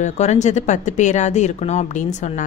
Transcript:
குறைஞ்சது 10 பேராவது இருக்கணும் அப்படின்னு சொன்னாங்க.